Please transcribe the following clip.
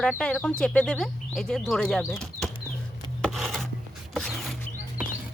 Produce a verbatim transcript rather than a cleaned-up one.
গোড়াটা এরকম চেপে দেবেন, এই যে ধরে যাবে।